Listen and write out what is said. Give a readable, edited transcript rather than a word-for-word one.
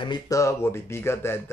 Emitter will be bigger than